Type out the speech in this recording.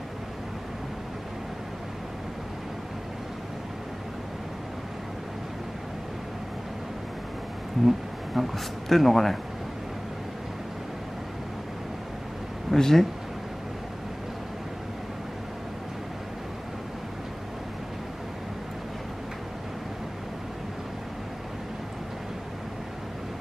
うん、なんか吸ってんのかね。おいしい？